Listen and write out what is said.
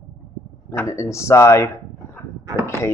And inside the case.